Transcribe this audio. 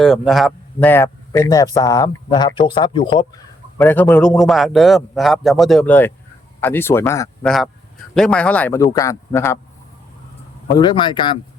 มนะครับแหนบเป็นแหนบ3นะครับโช้คซับอยู่ครบไม่ได้เครื่องมือรุ่งรุ่งมากเดิมนะครับย้ำว่าเดิมเลย อันนี้สวยมากนะครับ เลขไมล์เท่าไหร่มาดูกันนะครับ มาดูเลขไมล์กัน